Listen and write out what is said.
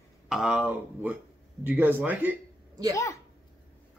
What do you guys like it? Yeah. Yeah.